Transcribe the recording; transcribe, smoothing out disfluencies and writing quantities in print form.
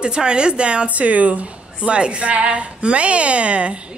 To turn this down to like, man.